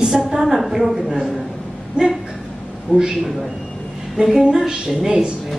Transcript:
I satana prognana, neka uživaju. Neka i naše neizgled.